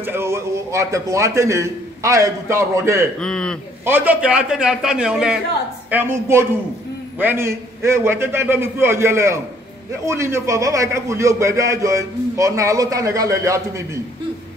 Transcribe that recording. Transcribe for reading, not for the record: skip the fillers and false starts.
Atẹ̀kọ̀ atẹ́nẹ̀ ayẹ̀dùta rọ̀dẹ̀. Ọjọ́ kẹ atẹ́nẹ̀ atánẹ̀ ọ̀lẹ́ ẹ̀mú gbódù wẹ́ni ewẹ́ tẹ́tẹ́ dọ́mi pé ọ̀yẹlẹ̀ ọ̀ uli ni fàfàfà kákùlì ọgbẹ̀dẹ́ àjọ ọ̀nà alọ́tànẹ̀gá lẹ̀lẹ̀ atúmíbì.